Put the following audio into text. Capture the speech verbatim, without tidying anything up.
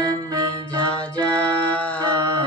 में झाझा।